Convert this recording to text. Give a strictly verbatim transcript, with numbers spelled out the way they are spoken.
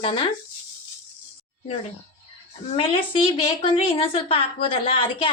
ನೋಡ್ರಿ, ಆಮೇಲೆ ಸಿಹಿ ಬೇಕು ಅಂದರೆ ಇನ್ನೊಂದು ಸ್ವಲ್ಪ ಹಾಕ್ಬೋದಲ್ಲ, ಅದಕ್ಕೆ.